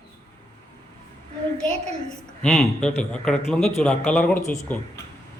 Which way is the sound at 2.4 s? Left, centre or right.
Centre.